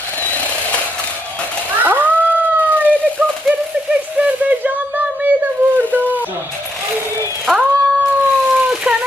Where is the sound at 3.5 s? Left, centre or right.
Centre.